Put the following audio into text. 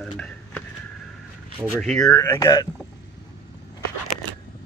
And over here I got